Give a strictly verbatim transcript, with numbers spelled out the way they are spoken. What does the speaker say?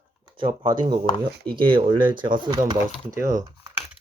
제가 받은 거거든요. 이게 원래 제가 쓰던 마우스인데요.